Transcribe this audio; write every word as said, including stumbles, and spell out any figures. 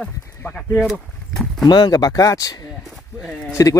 Abacateiro. Manga, abacate. É, é.